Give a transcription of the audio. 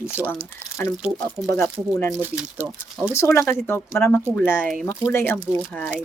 Piso ang anong kumbaga puhunan mo dito. O, gusto ko lang kasi to para makulay. Makulay ang buhay.